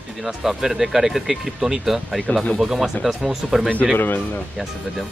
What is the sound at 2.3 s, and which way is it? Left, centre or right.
Speech, left.